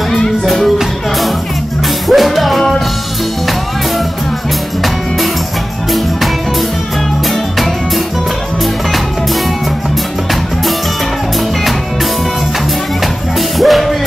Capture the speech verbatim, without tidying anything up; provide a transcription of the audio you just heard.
Wheels are rolling now. Oh Lord.